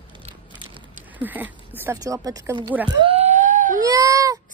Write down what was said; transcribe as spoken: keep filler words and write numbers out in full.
Zostawcie łapeczkę w górę. Nie!